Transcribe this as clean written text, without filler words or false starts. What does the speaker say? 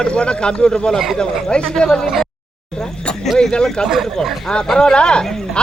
போனா கம்ப்யூட்டர் போல அப்படிதான் வரும். வயசுக்கே வரல. ஓய், இதெல்லாம் கம்ப்யூட்டர் போல. பரவாயில்ல.